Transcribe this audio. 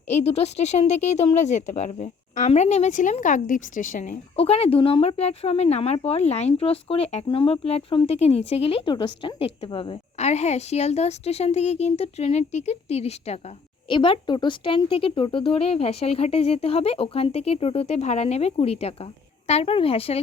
এই দুটো স্টেশন থেকেই তোমরা যেতে পারবে। আমরা নেমেছিলাম কাকদ্বীপ স্টেশনে। ওখানে 2 নম্বর প্ল্যাটফর্মে নামার পর লাইন ক্রস করে 1 নম্বর প্ল্যাটফর্ম থেকে নিচে গেলেই টোটো স্ট্যান্ড দেখতে পাবে। আর হ্যাঁ, শিয়ালদহ স্টেশন থেকে কিন্তু ট্রেনের টিকিট 30 টাকা। এবার টোটো স্ট্যান্ড থেকে টোটো ধরে ভ্যাসালঘাটে যেতে হবে। ওখান থেকে টোটোতে ভাড়া নেবে 20 টাকা। তারপর ভ্যাসাল।